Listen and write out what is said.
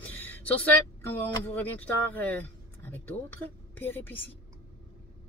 Sur ce, on vous revient plus tard avec d'autres péripéties.